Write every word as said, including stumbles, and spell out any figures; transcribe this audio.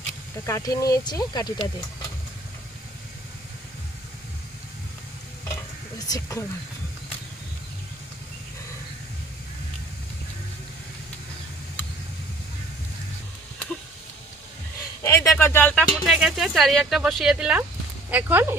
একটা কাঠি নিয়েছি, কাঠিটা দিয়ে এই দেখো জলটা ফুটে গেছে, চারি একটা বসিয়ে দিলাম। এখন।